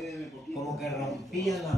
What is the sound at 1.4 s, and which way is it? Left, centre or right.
Speech, centre.